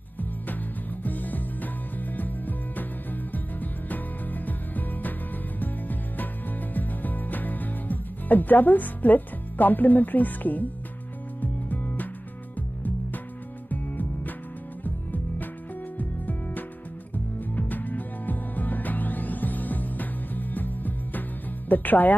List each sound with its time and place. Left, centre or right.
1.0 s music: left
11.7 s music: left
13.7 s music: left